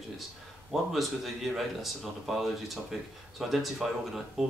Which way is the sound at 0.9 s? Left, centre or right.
Centre.